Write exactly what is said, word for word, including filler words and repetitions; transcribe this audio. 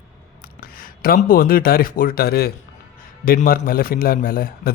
Trump வந்து tariff போட்டுட்டாரு Denmark மேலே, Finland மேலே.